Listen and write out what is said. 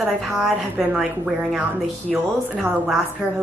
That I've had have been like wearing out in the heels, and how the last pair of